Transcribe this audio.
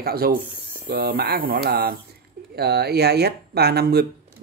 Cạo râu mã của nó là EAS 350.